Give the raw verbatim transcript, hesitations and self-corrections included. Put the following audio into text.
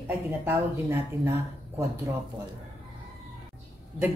Ay tinatawag din natin na quadruple. The